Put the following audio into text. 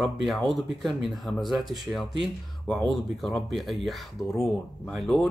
Rabbi a'udhu bika min hamazati shayateen wa a'udhu bika rabbi ay yahdurun. My Lord,